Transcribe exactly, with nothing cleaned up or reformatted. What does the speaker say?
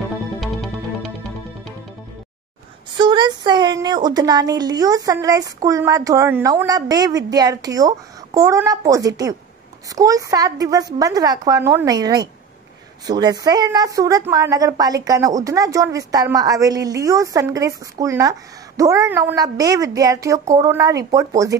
સુરત શહેરની ઉધનાની લિયો સનરાઈઝ સ્કૂલમાં ધોરણ નવના બે વિદ્યાર્થીઓ corona positive, school સાત દિવસ બંધ રાખવાનો નિર્ણય. સુરત શહેરના સુરત મહાનગરપાલિકાના ઉધના ઝોન વિસ્તારમાં આવેલી લિયો સનગ્રેસ સ્કૂલના ધોરણ નવના બે વિદ્યાર્થીઓ corona report positive.